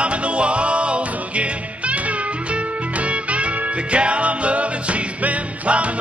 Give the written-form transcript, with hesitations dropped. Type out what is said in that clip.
The walls again. The gal I'm loving, she's been climbing the